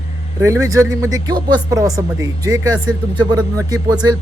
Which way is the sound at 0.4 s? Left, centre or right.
Centre.